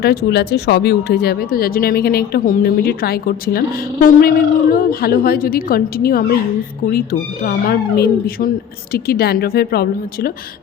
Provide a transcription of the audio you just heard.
চুল আছে সবই উঠে যাবে। তো যার জন্য আমি এখানে একটা home remedy try করছিলাম। হোম রেমেডিগুলো ভালো হয় যদি কন্টিনিউ আমরা ইউজ করি। তো আমার মেন ভীষণ স্টিকি ড্যান্ড্রফের প্রবলেম হচ্ছিলো।